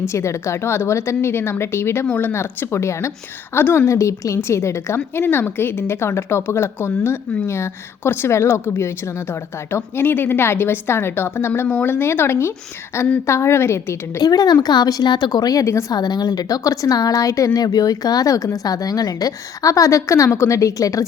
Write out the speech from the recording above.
ചെയ്തെടുക്കാം കേട്ടോ. അതുപോലെ തന്നെ ഇത് നമ്മുടെ ടിവിയുടെ മുകളിൽ നിറച്ച് പൊടിയാണ്, അതും ഒന്ന് ഡീപ്പ് ക്ലീൻ ചെയ്തെടുക്കാം. ഇനി നമുക്ക് ഇതിന്റെ കൗണ്ടർ ടോപ്പുകളൊക്കെ ഒന്ന് കുറച്ച് വെള്ളമൊക്കെ ഉപയോഗിച്ചിട്ടൊന്ന് തുടക്കാം കേട്ടോ. ഇനി ഇത് ഇതിന്റെ അടിവശത്താണ് കേട്ടോ. അപ്പം നമ്മൾ മുകളിൽ നിന്നേ തുടങ്ങി താഴെ വരെ എത്തിയിട്ടുണ്ട്. ഇവിടെ നമുക്ക് ആവശ്യമില്ലാത്ത കുറേയധികം സാധനങ്ങളുണ്ട് കേട്ടോ. കുറച്ച് നാളായിട്ട് തന്നെ ഉപയോഗിക്കാതെ വെക്കുന്ന സാധനങ്ങളുണ്ട്. അപ്പോൾ അതൊക്കെ നമുക്കൊന്ന് ഡീക്ലട്ടർ.